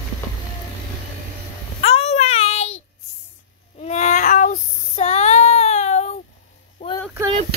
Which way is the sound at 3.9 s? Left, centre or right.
Left.